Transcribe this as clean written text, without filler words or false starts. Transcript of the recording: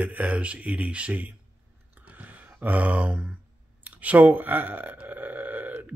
As EDC. So